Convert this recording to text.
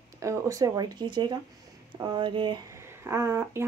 उसे अवॉइड कीजिएगा। और यहाँ।